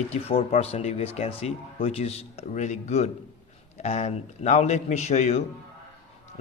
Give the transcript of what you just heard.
84%, you guys can see, which is really good. And now let me show you.